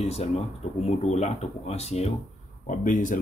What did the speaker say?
Sèlman, tankou Motorola, tankou ansyen yo, w ap bezwen sèlman.